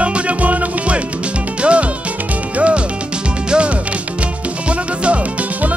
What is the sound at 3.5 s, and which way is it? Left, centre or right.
Music, right.